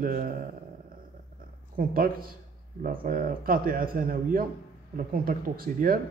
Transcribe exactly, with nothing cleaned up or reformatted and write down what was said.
Contact، قاطعة ثانوية ولا contact auxiliaire.